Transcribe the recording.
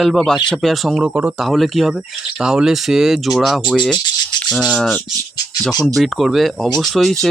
বা বাচ্চা পেয়ার সংগ্রহ করো, তাহলে কী হবে? তাহলে সে জোড়া হয়ে যখন ব্রিড করবে অবশ্যই সে।